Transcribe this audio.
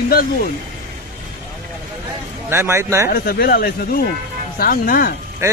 बिंदास बोल. नाही, माहित नाही. अरे, सभेला आलायस ना तू, सांग ना.